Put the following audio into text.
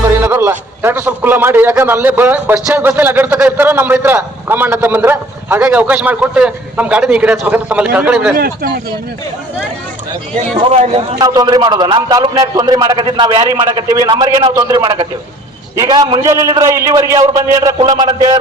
ಏನಾದ್ರಲ್ಲ tractor ಸ್ವಲ್ಪ ಕುಲ್ಲ ಮಾಡಿ, ಯಾಕಂದ್ರೆ ಅಲ್ಲೇ ಬಸ್ ಚಾರ್ಜ್ ಬಸ್ನಲ್ಲಿ ಅಡ್ಡಾಡ್ತಕ್ಕ ಇರ್ತಾರ ನಮ್ಮ ರೈತರ, ನಮ್ಮ ಅಣ್ಣ ತಮ್ಮಂದ್ರ. ಹಾಗಾಗಿ ಅವಕಾಶ ಮಾಡಿಕೊಟ್ಟು ನಮ್ಮ ಗಾಡಿನ ಈ ಕಡೆ ಹಚ್ಬೇಕಂತ ತಮ್ಮಲ್ಲಿ ಕಳ್ಕಳಿ ವಿನಂತಿ. ನಾವು ತೊಂದರೆ ಮಾಡೋದು ನಮ್ಮ ತಾಲೂಕ್ನ್ಯಾಗ ತೊಂದರೆ ಮಾಡಕತ್ತಿದ್, ನಾವ್ ಯಾರಿಗೆ ಮಾಡಕತ್ತೀವಿ? ನಮ್ಮರಿಗೆ ನಾವು ತೊಂದರೆ ಮಾಡಕತ್ತೀವಿ. ಈಗ ಮುಂಜಾನೆ ಇಲ್ಲಿದ್ರ ಇಲ್ಲಿವರೆಗೆ ಅವ್ರು ಬಂದು ಏನ್ರ ಕುಲ್ಲ ಮಾಡಂತ.